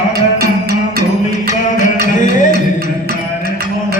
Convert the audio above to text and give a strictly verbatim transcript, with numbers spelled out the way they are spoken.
வாகனம்மா புலி வாகனம்.